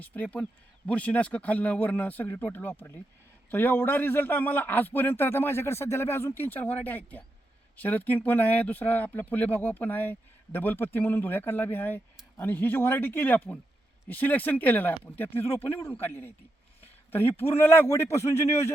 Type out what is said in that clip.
Spray पण बुरशीनाशकं खालनं वरणं सगळी total वापरली. तर एवढा रिझल्ट आम्हाला आजपर्यंत. आता माझ्याकडे सध्याला बी अजून 3-4 व्हरायटी आहेत त्या. शरद किंग पण आहे, दुसरा आपला फुले भगवा पण आहे, डबल पत्ती म्हणून धुळ्याकडला बी आहे. आणि ही जी व्हरायटी केली आपण, ही सिलेक्शन केलेलं आहे आपण, त्यातलीच रोपं निवडून काढलेली आहे ती. तर ही पूर्ण लागवडीपासून जे नियोजन.